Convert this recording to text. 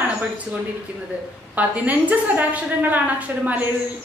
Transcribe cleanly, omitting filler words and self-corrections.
പഠിച്ചുകൊണ്ടിരിക്കുന്നത്. 15 സ്വരാക്ഷരങ്ങളാണ് അക്ഷരമാലയിൽ.